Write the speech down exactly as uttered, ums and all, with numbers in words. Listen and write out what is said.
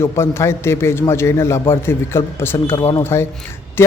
Open થાય તે પેજમાં જઈને લાભાર્થી વિકલ્પ પસંદ કરવાનો થાય.